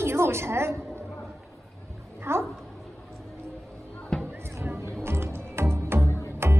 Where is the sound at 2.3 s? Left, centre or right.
Right.